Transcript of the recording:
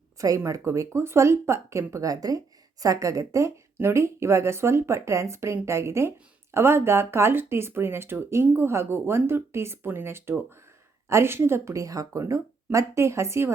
Fry ಮಾಡ್ಕೋಬೇಕು. ಸ್ವಲ್ಪ ಕೆಂಪಗಾದರೆ ಸಾಕಾಗತ್ತೆ. ನೋಡಿ, ಇವಾಗ ಸ್ವಲ್ಪ ಟ್ರಾನ್ಸ್ಪರೆಂಟ್ ಆಗಿದೆ. ಆವಾಗ 1/4 ಟೀ ಸ್ಪೂನಿನಷ್ಟು ಇಂಗು ಹಾಗೂ 1 ಟೀ ಸ್ಪೂನಿನಷ್ಟು ಅರಿಶಿಣದ ಪುಡಿ ಹಾಕ್ಕೊಂಡು ಮತ್ತೆ ಹಸಿ.